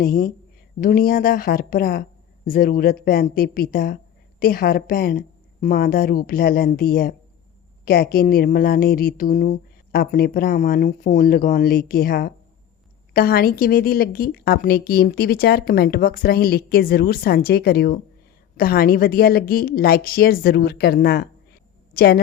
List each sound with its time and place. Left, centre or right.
0.0 s a woman's voice: left